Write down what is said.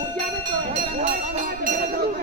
যাবে তো।